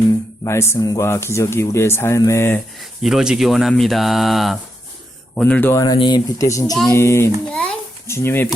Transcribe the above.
말씀과 기적이 우리의 삶에 이루어지기 원합니다. 오늘도 하나님 빛 대신 주님, 주님의